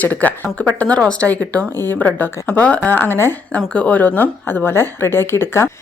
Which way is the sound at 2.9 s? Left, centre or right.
Left.